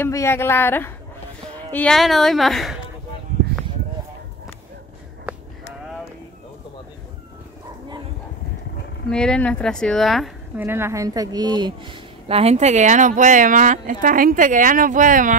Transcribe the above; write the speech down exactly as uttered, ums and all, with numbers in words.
En Villa Clara. Y ya no doy más. Miren nuestra ciudad, miren la gente aquí, la gente que ya no puede más, esta gente que ya no puede más.